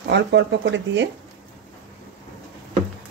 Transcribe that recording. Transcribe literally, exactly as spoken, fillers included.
অল্প অল্প করে দিয়ে।